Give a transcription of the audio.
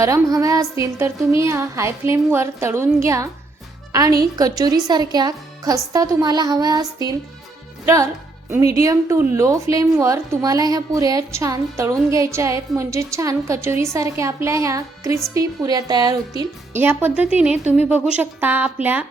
नरम हव्या असतील तर तुम्ही ह्या हाय फ्लेमवर तळून घ्या आणि कचोरीसारख्या खस्ता तुम्हाला हव्या असतील तर medium to low फ्लेमवर तुम्हाला ह्या पुऱ्या छान तळून घ्यायच्या आहेत, म्हणजे छान कचोरीसारख्या आपल्या ह्या क्रिस्पी पुऱ्या तयार होतील. या पद्धतीने तुम्ही बघू शकता आपल्या.